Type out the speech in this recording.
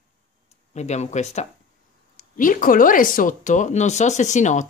Abbiamo questa. Il colore sotto, non so se si nota.